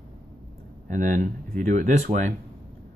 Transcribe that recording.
And then if you do it this way,